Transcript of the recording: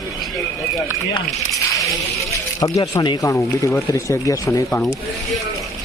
1191, BT 32 છે, 1191.